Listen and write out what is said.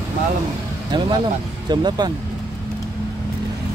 Malam. Nyampe malam, jam 8.